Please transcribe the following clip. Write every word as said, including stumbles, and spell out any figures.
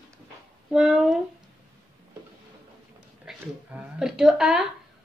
Mau Berdoa. Berdoa.